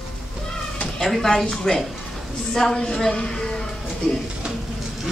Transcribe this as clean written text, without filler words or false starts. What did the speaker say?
Everybody's ready. The seller's ready. The